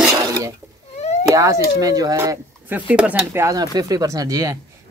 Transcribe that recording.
आ रही है। प्याज इसमें जो है 50% प्याज और 50% ये है।